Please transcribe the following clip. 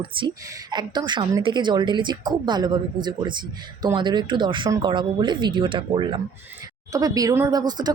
করছি। একদম সামনে থেকে জল ঢেলেছি, খুব ভালোভাবে পুজো করেছি। তোমাদেরও একটু দর্শন করাবো বলে ভিডিওটা করলাম। তবে বেরোনোর ব্যবস্থাটা।